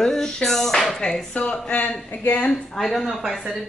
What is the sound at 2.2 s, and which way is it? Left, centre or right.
Speech, left.